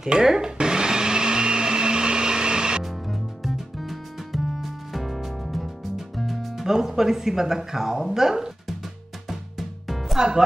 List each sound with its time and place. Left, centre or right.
0.0 s blender: centre
2.8 s music: centre